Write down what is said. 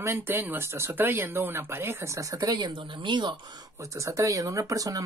No estás atrayendo a una pareja, estás atrayendo a un amigo o estás atrayendo a una persona.